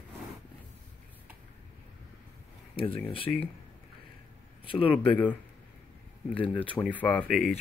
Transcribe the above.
As you can see, it's a little bigger than the 25 AH